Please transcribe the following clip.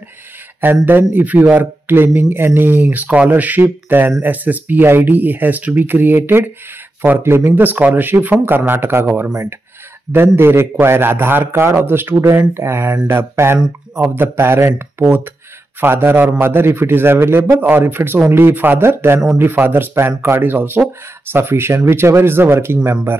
And then if you are claiming any scholarship, then SSPID has to be created for claiming the scholarship from Karnataka government. Then they require Aadhaar card of the student and PAN of the parent, both father or mother if it is available, or if it's only father, then only father's PAN card is also sufficient, whichever is the working member.